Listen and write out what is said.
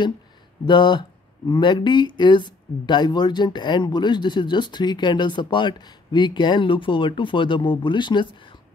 The MACD is divergent and bullish. This is just three candles apart. We can look forward to further more bullishness.